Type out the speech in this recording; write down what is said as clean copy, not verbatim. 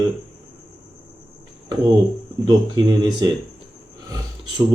ও দক্ষিণে নিষেধ। শুভ।